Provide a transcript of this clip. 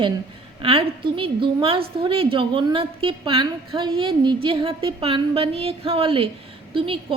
আর তুমি 2 মাস ধরে জগন্নাথকে পান খাইয়ে নিজে হাতে পান বানিয়ে খাওয়ালে, তুমি।